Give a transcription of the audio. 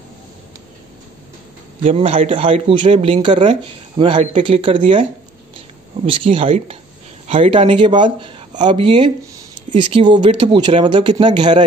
जब मैं हाइट पूछ रहे हैं, ब्लिंक कर रहा है, हमने हाइट पे क्लिक कर दिया है। अब इसकी हाइट आने के बाद अब ये इसकी वो विड्थ पूछ रहा है, मतलब कितना गहरा है।